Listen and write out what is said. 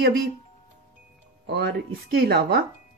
अभी। और इसके अलावा।